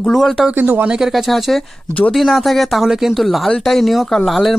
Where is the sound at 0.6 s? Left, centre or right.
Right.